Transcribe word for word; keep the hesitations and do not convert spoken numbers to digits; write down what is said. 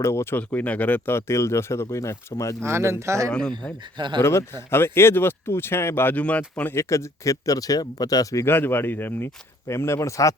ઓછો કોઈના ઘરે તો તેલ જશે તો કોઈના સમાજની અંદર આનંદ થાય ને. આનંદ થાય ને, બરોબર. હવે એ જ વસ્તુ છે, એ બાજુમાં જ પણ એક જ ખેતર છે, પચાસ વીઘા જ વાડી છે એમની, પણ એમને પણ સાત.